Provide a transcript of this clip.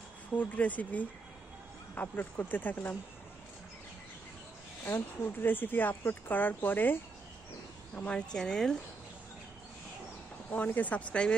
Food recipe upload করতে থাকলাম। এখন food recipe upload করার পরে আমার channel 1K subscriber.